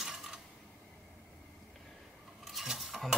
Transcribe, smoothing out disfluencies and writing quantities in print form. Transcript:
So, haben